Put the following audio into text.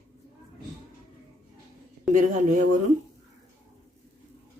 कोथिंबीर घालूया वरून.